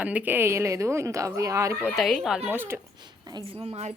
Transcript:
అందుకే వేయలేదు. ఇంకా అవి ఆరిపోతాయి ఆల్మోస్ట్, మ్యాక్సిమం.